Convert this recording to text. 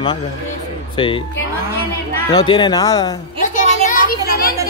Más. Sí. Que no tiene nada. No tiene nada. No tiene nada diferente.